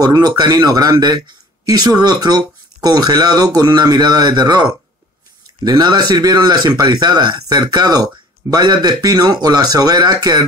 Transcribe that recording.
Por unos caninos grandes y su rostro congelado con una mirada de terror. De nada sirvieron las empalizadas, cercados, vallas de espino o las hogueras que